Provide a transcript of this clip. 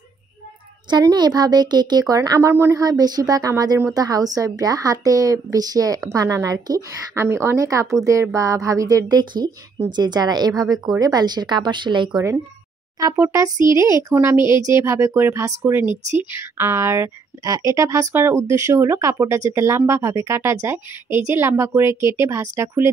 জানি না এভাবে কে কে করেন, আমার মনে হয় বেশিরভাগ আমাদের মতো হাউসওয়াইফরা হাতে বেশি বানান আর কি। আমি অনেক আপুদের বা ভাবিদের দেখি যে যারা এভাবে করে বালিশের কাভার সেলাই করেন। কাপড়টা ছিঁড়ে এখন আমি এই যে এভাবে করে ভাঁজ করে নিচ্ছি। আর এটা ভাঁজ করার উদ্দেশ্য হলো কাপড়টা যাতে লম্বাভাবে কাটা যায়। এই যে লম্বা করে কেটে ভাঁজটা খুলে।